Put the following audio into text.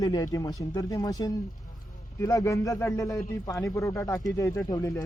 आहे ती मशीन. तर ती मशीन तिला गंज चढलेला आहे, ती पाणी पुरवठा टाकीच्या इथे ठेवलेली आहे.